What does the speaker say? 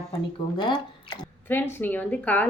பண்ணிக்கோங்க. ஃப்ரெண்ட்ஸ், நீங்கள் வந்து கால்.